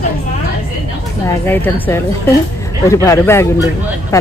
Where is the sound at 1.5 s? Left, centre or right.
Centre.